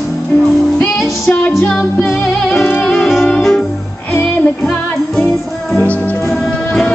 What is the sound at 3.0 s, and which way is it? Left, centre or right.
Music, centre.